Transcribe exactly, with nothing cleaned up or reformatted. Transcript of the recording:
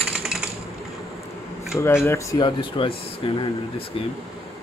So guys, let's see how this device can handle this game.